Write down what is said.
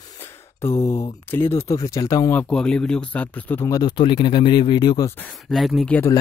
तो चलिए दोस्तों फिर चलता हूँ, आपको अगले वीडियो के साथ प्रस्तुत होऊंगा दोस्तों। लेकिन अगर मेरे वीडियो को लाइक नहीं किया तो।